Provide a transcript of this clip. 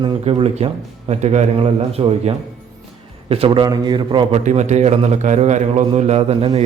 നിങ്ങൾക്ക് വിളിക്കാം, മറ്റു കാര്യങ്ങളെല്ലാം ചോദിക്കാം. ഇഷ്ടപ്പെടുകയാണെങ്കിൽ ഒരു പ്രോപ്പർട്ടി മറ്റ് ഇടനിലക്കാരോ കാര്യങ്ങളോ ഒന്നും ഇല്ലാതെ തന്നെ.